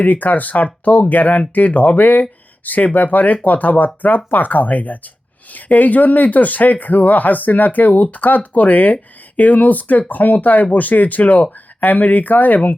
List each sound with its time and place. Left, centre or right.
0.0 s speech: left